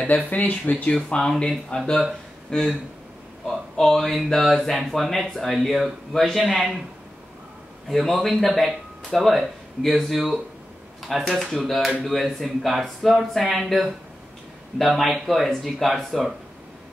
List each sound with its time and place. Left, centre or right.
0.3 s speech: left
0.9 s speech: centre
1.7 s speech: left
2.5 s speech: centre
7.9 s speech: centre